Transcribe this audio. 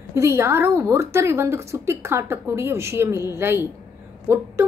இது யாரோ ஒருத்தரை வந்து சுட்டி காட்டக்கூடிய விஷயம் இல்லை. ஒட்டு